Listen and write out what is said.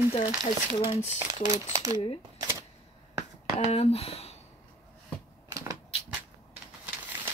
Linda has her own store too.